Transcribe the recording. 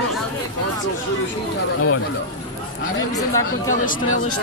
Aonde? Devíamos andar com aquelas estrelas.